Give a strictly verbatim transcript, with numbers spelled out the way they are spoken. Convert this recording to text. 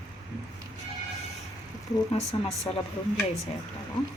पूर्ण असा मसाला भरून घ्यायचा आहे आपल्याला.